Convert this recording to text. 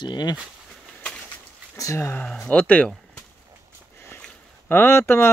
자, 어때요? 아따마.